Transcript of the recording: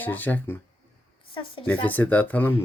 Şaşıracak mı? Şaşıracak. Nefese de atalım mı?